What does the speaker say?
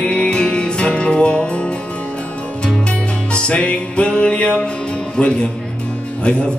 And woe, saying, William, William, I have